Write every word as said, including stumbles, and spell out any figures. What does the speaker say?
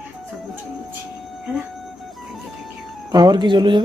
ସବୁ ଜଲୁଛି ହେଲା। Thank you, thank you. Power କି ଜଲୁଛେ।